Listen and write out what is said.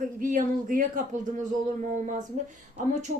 Bir yanılgıya kapıldınız, olur mu olmaz mı? Ama çok